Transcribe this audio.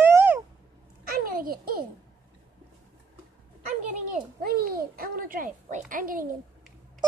I'm gonna get in. I'm getting in. Let me in. I want to drive. Wait, I'm getting in.